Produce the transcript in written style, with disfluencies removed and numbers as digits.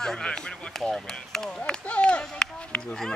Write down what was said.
Fall. This is